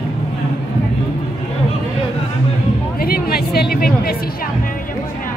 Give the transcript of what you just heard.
Mas se ele vem com esse chapéu, ele ia.